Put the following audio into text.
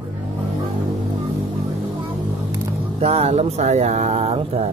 Dalem sayang.